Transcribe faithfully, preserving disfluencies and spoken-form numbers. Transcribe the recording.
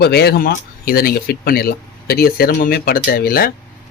வேகமாக இதை நீங்கள் ஃபிட் பண்ணிடலாம். பெரிய சிரமமே பட தேவையில்லை.